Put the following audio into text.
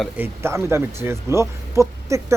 এই দামি দামি ড্রেসগুলো প্রত্যেকটা।